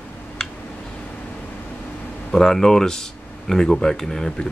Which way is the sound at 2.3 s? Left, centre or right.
Centre.